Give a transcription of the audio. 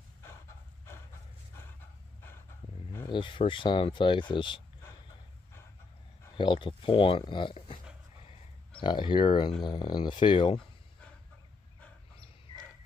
This is the first time Faith has held a point out here in the field.